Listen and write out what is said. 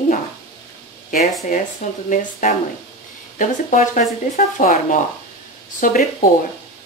Ó. Essa e essa são do mesmo tamanho. Então, você pode fazer dessa forma, ó, sobrepor.